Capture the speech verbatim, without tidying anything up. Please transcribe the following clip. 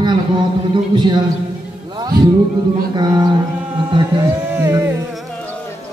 Lako teman-teman sia suruh kudu mangka antaka.